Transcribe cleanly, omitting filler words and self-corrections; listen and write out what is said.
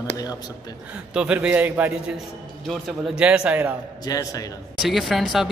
रहे आप सब पे। तो फिर भैया एक बार ये जोर से बोलो जय साई राम। जय साई राम। ठीक है फ्रेंड्स, आप।